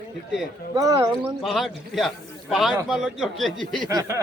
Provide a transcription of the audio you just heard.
70, 65 રૂપિયા, 65માં લખજો કેજી.